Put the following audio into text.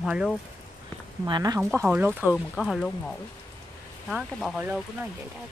Hồ lô mà nó không có hồ lô thường mà có hồ lô ngổ. Đó, cái bầu hồ lô của nó như vậy đó.